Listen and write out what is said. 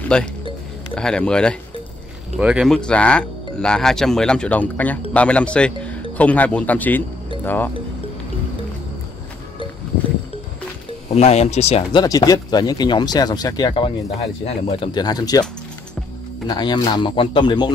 Đây, 210 đây. Với cái mức giá là 215 triệu đồng các bác nhé. 35C 02489. Đó. Hôm nay em chia sẻ rất là chi tiết về những cái nhóm xe dòng xe Kia K3000 209 210 tầm tiền 200 triệu. Là anh em nào mà quan tâm đến mẫu.